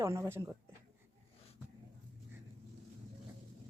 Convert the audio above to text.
অন্নপ্রাশন করতে।